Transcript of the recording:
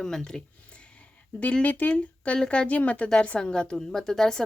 मुख्यमंत्री. दिल्लीतील कलकाजी मतदारसंघातून.